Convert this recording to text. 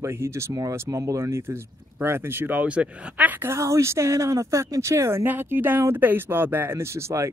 But he just more or less mumbled underneath his breath, and she'd always say, I could always stand on a fucking chair and knock you down with a baseball bat. And it's just like,